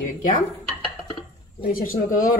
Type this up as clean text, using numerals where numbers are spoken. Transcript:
വയ്ക്കാം. അതിനുശേഷം നമുക്ക്